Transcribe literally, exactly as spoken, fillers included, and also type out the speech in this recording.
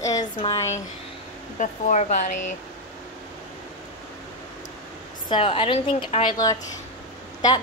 Is my before body. So I don't think I look that